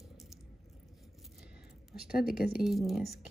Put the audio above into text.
Most eddig ez így néz ki.